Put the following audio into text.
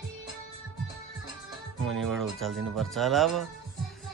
मुनिबाट उचालिदिनु पर्छ होला अब।